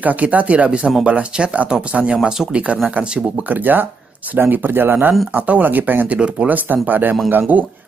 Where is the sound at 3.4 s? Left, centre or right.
Right.